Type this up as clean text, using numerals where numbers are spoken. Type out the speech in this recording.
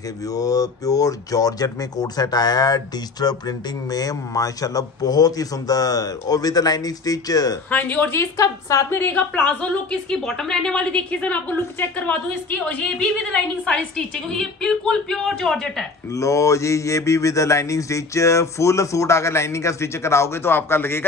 Pure georgette में coat set आया है, डिजिटल प्रिंटिंग में, माशाल्लाह बहुत ही सुंदर, और with lining stitch. हाँ जी, और ये इसका साथ में रहेगा प्लाजो लुक, इसकी बॉटम रहने वाली। देखिए सर मैं आपको लुक चेक करवा दूं इसकी, और ये भी विद लाइनिंग सारी स्टिच है क्योंकि ये बिल्कुल प्योर जॉर्जेट है। लो जी, ये भी with lining stitch, full suit अगर लाइनिंग का स्टिच कराओगे तो आपका लगेगा।